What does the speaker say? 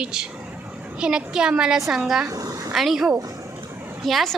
हे नक्की आम्हाला सांगा. आणि हो, ह्या.